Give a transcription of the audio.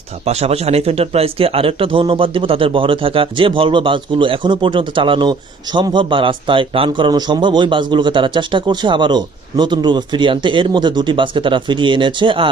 পাশাপাশি হানিফ এন্টারপ্রাইজকে আরো একটা ধন্যবাদ দিব, তাদের বহরে থাকা যে ভলভো বাসগুলো এখনো পর্যন্ত চালানো সম্ভব বা রাস্তায় রান করানো সম্ভব, ওই বাসগুলোকে তারা চেষ্টা করছে আবারও নতুন রূপে ফিরিয়ে আনতে। এর মধ্যে দুটি বাসকে তারা ফিরিয়ে এনেছে।